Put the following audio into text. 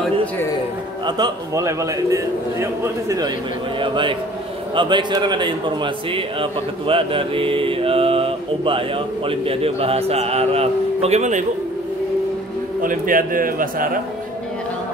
Oke. Atau boleh boleh. Yuk, Bu, di sini Ibu, Ibu. Ya baik. Baik, sekarang ada informasi Pak Ketua dari OBA ya, Olimpiade Bahasa Arab. Bagaimana Ibu? Olimpiade Bahasa Arab? Ya,